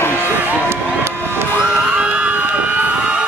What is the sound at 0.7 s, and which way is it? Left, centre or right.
Run, right.